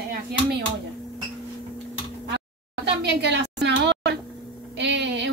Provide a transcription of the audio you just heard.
aquí en mi olla. También que la zanahoria es